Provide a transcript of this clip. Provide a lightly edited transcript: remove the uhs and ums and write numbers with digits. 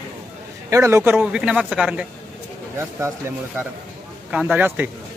एवढं लवकर विकण्यामागचं कारण काय? जास्त असल्यामुळे कारण. कांदा जास्त आहे.